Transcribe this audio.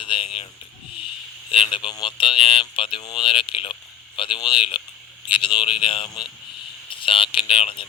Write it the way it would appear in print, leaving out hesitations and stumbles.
തേങ്ങയുണ്ട്. ഇതുണ്ട്. ഇപ്പം മൊത്തം ഞാൻ 13.5 kilo, 13 kilo 200 gram ചാക്കിന്റെ കളഞ്ഞിട്ട്.